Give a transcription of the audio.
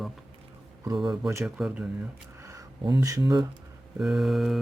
Buralar, bacaklar dönüyor. Onun dışında.